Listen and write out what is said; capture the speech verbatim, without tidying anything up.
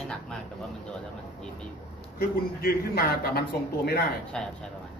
หนักมากแต่ว่ามันโดนแล้วมันยืนไม่อยู่ คือคุณยืนขึ้นมาแต่มันทรงตัวไม่ได้ ใช่ครับใช่ประมาณนั้น